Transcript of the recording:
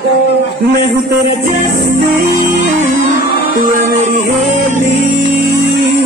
मैं हूँ तेरा जस्टिन, तू है मेरी हेली।